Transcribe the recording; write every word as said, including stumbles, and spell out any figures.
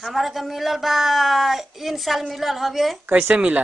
हमारा के मिलल बा, इन साल मिलल हवे। कैसे मिला?